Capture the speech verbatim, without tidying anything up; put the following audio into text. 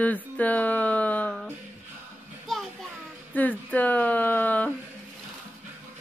Susto. Susto.